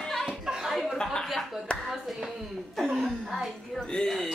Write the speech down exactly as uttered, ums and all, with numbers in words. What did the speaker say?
Ay, por favor, qué asco. Soy un... Ay, Dios.